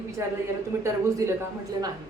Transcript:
विचारलं, याला तुम्ही टरबूज दिलं का? म्हटलं नाही.